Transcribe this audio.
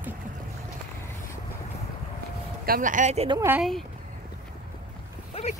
Cầm lại vậy chứ đúng rồi.